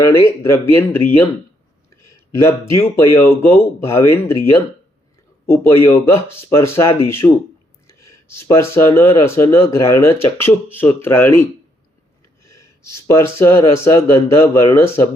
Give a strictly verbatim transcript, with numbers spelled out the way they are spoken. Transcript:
કરણે દ્રવ્યેન્દ્રિયમ. લબ્ધ્યુપયોગૌ ભાવેન્દ્રિયમ. ઉપયોગ સ્પર્શાદિષુ. સ્પર્શન રસન ઘ્રાણ ચક્ષુ શ્રોત્રાણિ. સ્પર્શ રસ ગંધ વર્ણ શબ્દ.